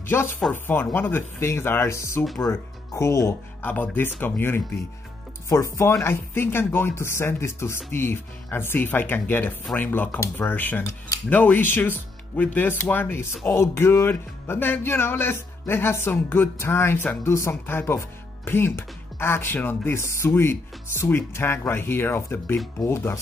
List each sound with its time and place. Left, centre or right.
0.0 s chopping: left
0.5 s speech: left
3.6 s speech: left
5.5 s speech: left
6.0 s speech: left